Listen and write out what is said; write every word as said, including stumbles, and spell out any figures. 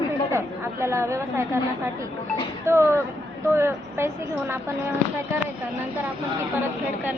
भेटतं आपल्याला व्यवसाय करण्यासाठी. तो तो पैसे घेऊन आपण व्यवसाय करायचा, नंतर आपण ती परतफेड करणार.